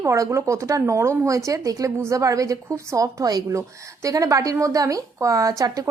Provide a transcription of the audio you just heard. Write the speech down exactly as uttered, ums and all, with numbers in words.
বড়াগুলো কতটা নরম হয়েছে দেখলে বুঝতে পারবে যে খুব সফট হয় এগুলো। তো এখানে বাটির মধ্যে আমি চারটে।